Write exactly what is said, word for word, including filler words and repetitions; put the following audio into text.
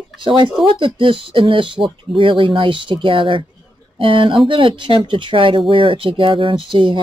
So I thought that this and this looked really nice together. And I'm gonna attempt to try to wear it together and see how.